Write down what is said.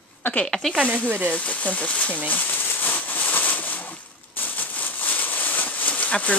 Okay, I think I know who it is that sent this to me. After